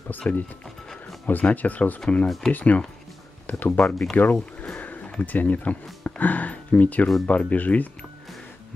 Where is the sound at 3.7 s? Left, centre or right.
Centre.